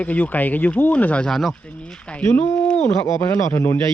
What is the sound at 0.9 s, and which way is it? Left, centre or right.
Speech, left.